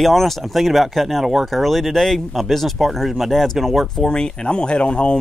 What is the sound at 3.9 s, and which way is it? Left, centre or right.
Speech, centre.